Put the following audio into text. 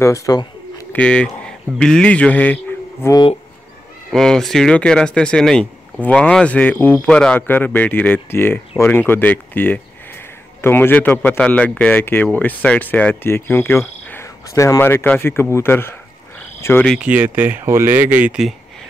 दोस्तों कि बिल्ली जो है वो सीढ़ियों के रास्ते से नहीं, वहाँ से ऊपर आकर बैठी रहती है और इनको देखती है। तो मुझे तो पता लग गया कि वो इस साइड से आती है, क्योंकि उसने हमारे काफ़ी कबूतर चोरी किए थे, वो ले गई थी।